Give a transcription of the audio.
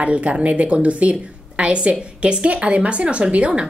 El carnet de conducir a ese, que es que además se nos olvida una